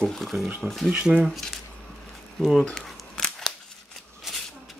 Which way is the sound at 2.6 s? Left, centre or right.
Centre.